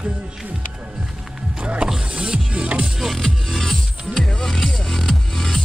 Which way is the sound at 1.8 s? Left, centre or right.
Centre.